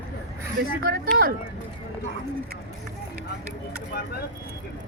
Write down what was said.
বেশি করে তোল।